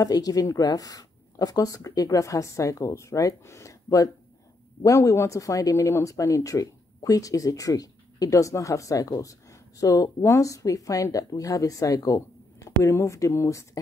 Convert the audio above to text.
A given graph, of course, a graph has cycles, right? But when we want to find a minimum spanning tree, which is a tree, it does not have cycles. So once we find that we have a cycle, we remove the most